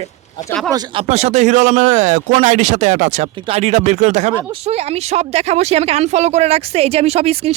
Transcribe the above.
আচ্ছা, আপনার সাথে হিরো আলমের কোন আইডির সাথে অ্যাড আছে? আপনি একটু আইডিটা বের করে দেখাবেন? অবশ্যই আমি সব দেখাবো। সে আমাকে আনফলো করে রাখছে, এই যে আমি সব স্ক্রিন।